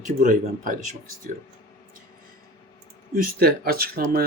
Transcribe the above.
Ki burayı ben paylaşmak istiyorum. Üstte açıklama.